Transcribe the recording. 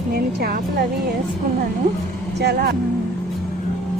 నేను చేపలు అవి వేసుకున్నాను చాలా.